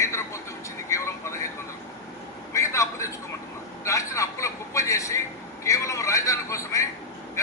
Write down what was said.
కేంద్ర ప్రభుత్వం ఇచ్చింది కేవలం 1500 కోట్లు. మిగతా అప్పు తెచ్చుకోమంటున్నారు. రాష్ట్రాన్ని అప్పుల కుప్ప చేసి కేవలం రాజధాని కోసమే.